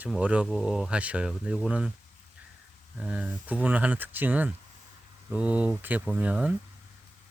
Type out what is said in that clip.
좀 어려워하셔요. 근데 요거는 구분을 하는 특징은 이렇게 보면.